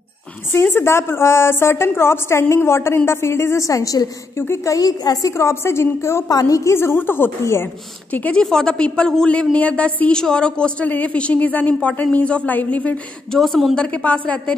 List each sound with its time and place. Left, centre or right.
0.5 s a woman's voice: left
4.4 s a woman's voice: left
4.7 s a woman's voice: left
5.5 s a woman's voice: left
6.2 s a woman's voice: left
6.7 s a woman's voice: left
8.1 s a woman's voice: left
8.4 s a woman's voice: centre
13.3 s a woman's voice: centre
13.7 s a woman's voice: centre